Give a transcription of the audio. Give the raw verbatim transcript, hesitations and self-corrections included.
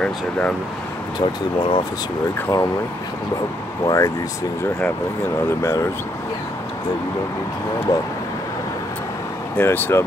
And sat down and talked to the one officer very calmly about why these things are happening and other matters that you don't need to know about. And I said, I'll